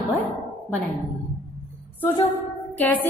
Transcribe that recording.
पर बनाई गई है। सोचो कैसे।